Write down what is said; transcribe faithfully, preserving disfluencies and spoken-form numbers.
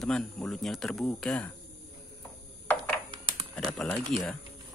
Teman, mulutnya terbuka. Ada apa lagi ya?